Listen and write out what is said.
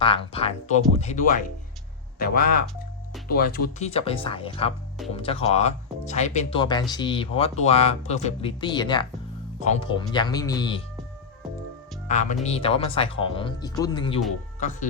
่างๆ ผ่านตัวหุ่นให้ด้วย แต่ว่า ตัวชุดที่จะไปใส่ครับ ผมจะขอใช้เป็นตัวแบนชีเพราะว่าตัว Perfect Ability เนี่ย ของผมยังไม่มี มันมีแต่ว่ามันใส่ของอีกรุ่นหนึ่งอยู่ก็คือ